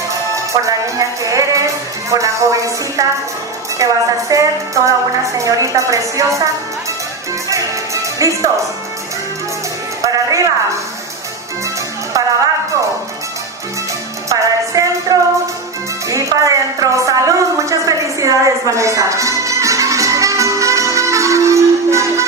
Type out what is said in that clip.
Por la niña que eres, por la jovencita que vas a ser, toda una señorita preciosa. ¿Listos? Para arriba, para abajo, para el centro y para adentro. Salud, muchas felicidades, Vanessa.